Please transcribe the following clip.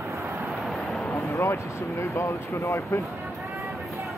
On the right is some new bar that's going to open.